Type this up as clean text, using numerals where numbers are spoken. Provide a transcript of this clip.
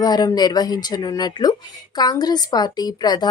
వారం నిర్వహించనున్నట్లు కాంగ్రెస్ పార్టీ ప్రధాన.